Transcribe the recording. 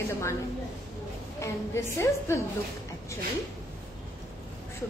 The money. And this is the look actually.